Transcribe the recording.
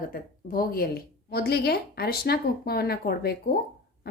ಭೋಗಿಯಲ್ಲಿ. ಮೊದಲಿಗೆ ಅರಿಶಿನ ಕುಂಕುಮವನ್ನು ಕೊಡಬೇಕು.